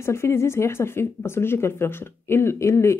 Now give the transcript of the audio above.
فيه disease هيحصل فيه pathological fracture. إيه اللي